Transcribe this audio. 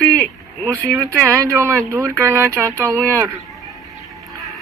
मुसीबतें हैं जो मैं दूर करना चाहता हूँ यार।